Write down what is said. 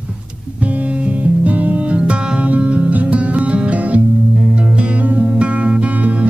(no speech)